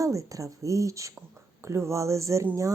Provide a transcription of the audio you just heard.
Травичку, клювали зерня.